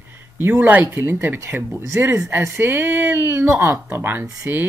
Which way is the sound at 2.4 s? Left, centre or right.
Right.